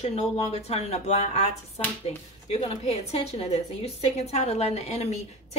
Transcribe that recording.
You're no longer turning a blind eye to something. You're going to pay attention to this, and you're sick and tired of letting the enemy take.